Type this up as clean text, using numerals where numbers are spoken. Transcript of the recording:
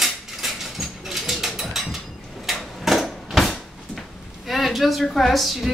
And at Jill's request, she did.